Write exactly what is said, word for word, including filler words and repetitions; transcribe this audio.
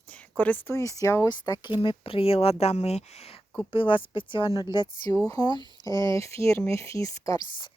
Користуюсь я ось такими приладами. Купила спеціально для цього фірми Fiskars.